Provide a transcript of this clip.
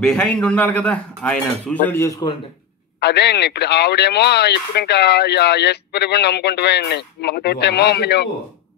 Behind ఉండాలి కదా ఆయన సూసైడ్ చేసుకోవాలంటే. అదే అండి, ఇప్పుడు ఆవిడేమో ఇప్పుడు ఇంకా యేసు ప్రభువుని నమ్ముకుంటున్నాయండి, మాతోటేమో మేము.